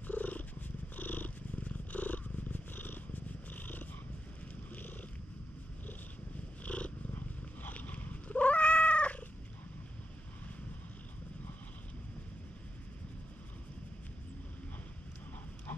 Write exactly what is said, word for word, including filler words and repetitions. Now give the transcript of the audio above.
(no speech)